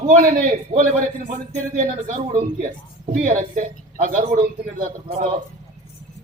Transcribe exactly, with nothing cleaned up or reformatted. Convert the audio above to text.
ಓಲೆನೆ ಓಲೆ ಬರೆತಿನ ಮನತಿರದೆ ನನ್ನ ಗರ್ವಡು ಉಂತಿಯ ಪ್ರಿಯರತ್ತೆ. ಆ ಗರ್ವಡು ಉಂತಿನ ಪ್ರಭಾವ.